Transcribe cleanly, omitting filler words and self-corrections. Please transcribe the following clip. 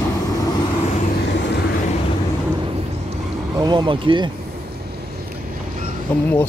Então vamos aqui. Vamos mostrar.